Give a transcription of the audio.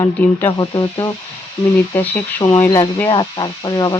ডিমটা হতে হতেও মিনিট 10 সময় লাগবে, আর তারপরে আবার।